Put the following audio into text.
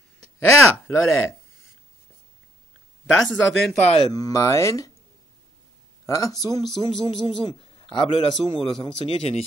Ja, Leute. Das ist auf jeden Fall mein... Ah, Zoom, Zoom, Zoom, Zoom, Zoom. Ah, blöder Zoom, das funktioniert hier nicht.